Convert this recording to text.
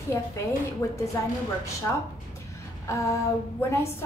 TFA with Designer Workshop. When I